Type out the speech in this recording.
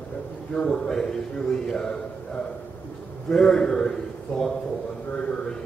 Your work, Bailey, is really very, very thoughtful and very, very